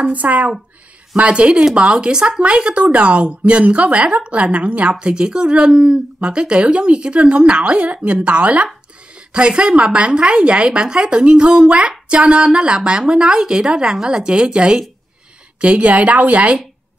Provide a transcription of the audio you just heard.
Xanh sao mà chỉ đi bộ, chỉ xách mấy cái túi đồ, nhìn có vẻ rất là nặng nhọc, thì chỉ cứ rinh mà cái kiểu giống như chỉ rinh không nổi vậy đó, nhìn tội lắm. Thì khi mà bạn thấy vậy, bạn thấy tự nhiên thương quá, cho nên đó là bạn mới nói với chị đó rằng đó là chị ơi, chị về đâu vậy?